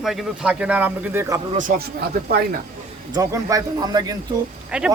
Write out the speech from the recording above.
কিন্তু থাকে না, আর আমরা কিন্তু এই কাপড়গুলো সবসময় হাতে পাই না, যখন পাই তখন আমরা কিন্তু এটা।